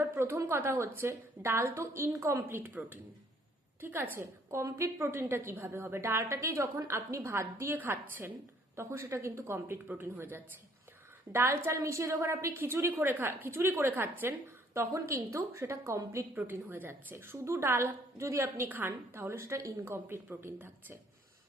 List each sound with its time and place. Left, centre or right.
0.2 s a woman's voice: right
4.5 s a woman's voice: right
16.3 s a woman's voice: right
19.8 s a woman's voice: right